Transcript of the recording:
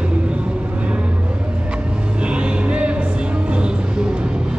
I ain't never seen.